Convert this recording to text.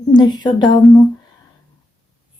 Нещодавно.